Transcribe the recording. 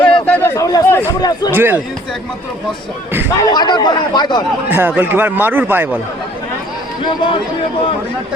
জুয়েল, হ্যাঁ, গোলকিপার মারুর পায়ে বল।